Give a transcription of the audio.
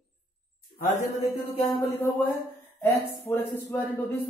RHS में देखते हैं तो क्या यहाँ पर लिखा हुआ है, x 4x square into this.